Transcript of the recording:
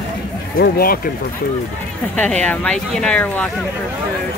We're walking for food. Yeah, Mikey and I are walking for food.